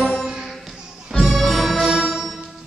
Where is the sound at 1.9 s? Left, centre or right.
Centre.